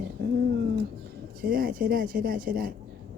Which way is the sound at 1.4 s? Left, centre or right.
Right.